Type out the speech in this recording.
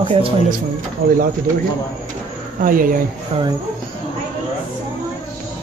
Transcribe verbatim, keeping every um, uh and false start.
Okay, that's fine, that's fine. Oh, they locked the door here? Ah, yeah, yeah. All right.